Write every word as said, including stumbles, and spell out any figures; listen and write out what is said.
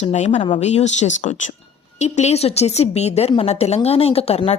ఉన్నాయి, మనం అవి యూజ్ చేసుకోవచ్చు. ఈ ప్లేస్ వచ్చేసి బీదర్, మన తెలంగాణ ఇంకా కర్ణాటక.